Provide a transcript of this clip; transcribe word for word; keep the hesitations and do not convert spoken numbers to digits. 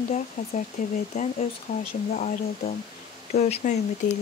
Də Xəzər T V-dən öz xahişimlə ayrıldım. Görüşmək ümidi ilə.